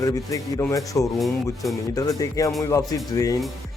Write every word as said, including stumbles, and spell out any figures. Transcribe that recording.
এটার ভিতরে কিরকম এক শোরুম, বুঝছো নি? এটারে দেখে আমি ভাবছি ড্রেন।